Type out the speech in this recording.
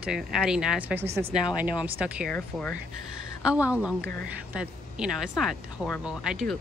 To adding that, especially since now I know I'm stuck here for a while longer, but you know, it's not horrible. I do